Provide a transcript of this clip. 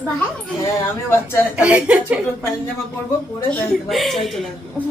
হ্যাঁ, আমিও বাচ্চা, তাহলে একটা ছোট প্যান্ট জামা পরবো, পরে বাচ্চা হয়ে চলে আসবো।